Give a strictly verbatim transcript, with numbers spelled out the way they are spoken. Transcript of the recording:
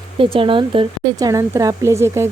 त्याच्यानंतर त्याच्यानंतर आपले जे काही.